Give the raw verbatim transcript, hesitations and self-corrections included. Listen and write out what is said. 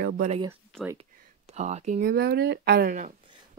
But I guess it's like talking about it. I don't know.